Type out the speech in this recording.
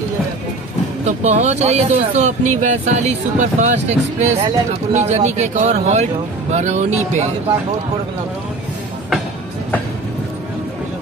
तो पहुंच रही है दोस्तों अपनी वैशाली सुपरफास्ट एक्सप्रेस अपनी जर्नी के एक और हॉल्ट बरौनी पे।